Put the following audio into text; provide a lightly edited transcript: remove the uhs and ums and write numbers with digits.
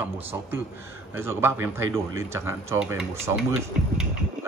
164. Đấy, rồi các bác em thay đổi lên chẳng hạn cho về 160.